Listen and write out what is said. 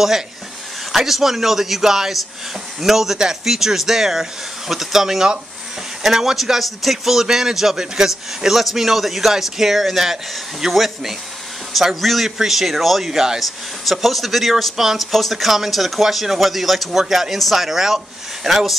Well, hey, I just want to know that you guys know that that feature's there with the thumbing up, and I want you guys to take full advantage of it because it lets me know that you guys care and that you're with me. So I really appreciate it, all you guys. So post a video response, post a comment to the question of whether you like to work out inside or out, and I will see.